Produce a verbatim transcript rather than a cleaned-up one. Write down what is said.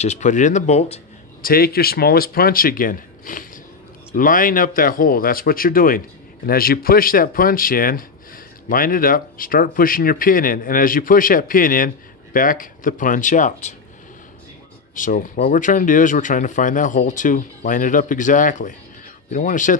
Just put it in the bolt. Take your smallest punch again. Line up that hole. That's what you're doing. And as you push that punch in, line it up, start pushing your pin in. And as you push that pin in, back the punch out. So what we're trying to do is we're trying to find that hole to line it up exactly. You don't want to set